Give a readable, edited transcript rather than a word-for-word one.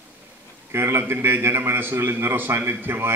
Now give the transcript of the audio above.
കേരളത്തിന്റെ ജനമനസ്സുകളിൽ നിറസാന്നിധ്യമായ.